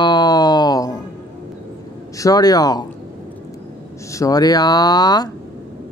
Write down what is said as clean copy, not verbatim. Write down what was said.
সরেয়া, সরেয়া।